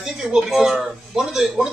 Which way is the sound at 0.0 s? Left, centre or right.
Centre.